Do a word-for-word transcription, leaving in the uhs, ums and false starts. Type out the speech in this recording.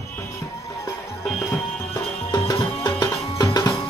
(no speech)